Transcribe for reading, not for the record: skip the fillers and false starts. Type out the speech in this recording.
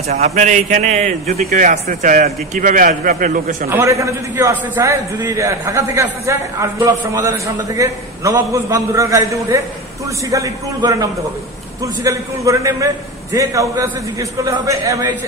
আচ্ছা, আপনার এইখানে যদি কেউ আসতে চায় আর কি, কিভাবে আসবে, আপনার লোকেশন? আমার এখানে যদি কেউ আসতে চায়, যদি ঢাকা থেকে আসতে চায়, গোলাপ সমাধানের সামনে থেকে নবাবগঞ্জ বান্দুরার গাড়িতে উঠে তুলসীখালী টুল ঘরে নামতে হবে। তুলসীখালী টুল ঘরে নেমে যে কাউকে কাছে জিজ্ঞেস করলে হবে MH।